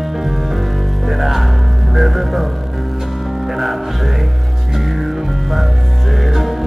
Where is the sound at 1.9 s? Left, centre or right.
Centre.